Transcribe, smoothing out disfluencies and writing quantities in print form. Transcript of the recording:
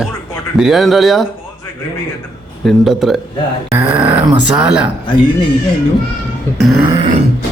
Biryani ഉണ്ടാളിയാ ഉണ്ടത്ര. Masala.